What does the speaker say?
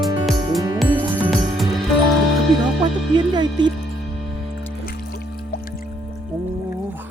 โอ้ ครับพี่น้องปลาตะเพียนใหญ่ติด โอ้